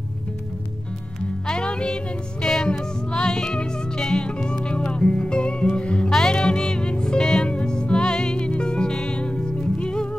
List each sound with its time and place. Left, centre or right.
1.5 s music: centre